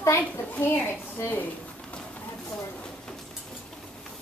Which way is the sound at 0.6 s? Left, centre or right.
Left.